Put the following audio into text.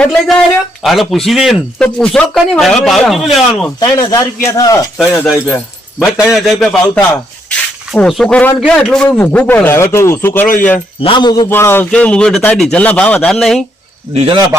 એટલે જાય રહ્યો. આને પૂછી લઈએ ને. તો પૂછો કની વાત. હવે ભાવ કેટલું લેવાનો? 3000 રૂપિયા થા. 3000 રૂપિયા ભાઈ, 3000 રૂપિયા ભાવ થા. ઓછું કરવાનું કે એટલું બધું મૂકવું પડે. હવે તો ઓછું કરો યાર. ના મૂકવું પડે, કે મૂકવું? તારી ડીઝલ ના ભાવ વધારે નહીં. ડીઝલના.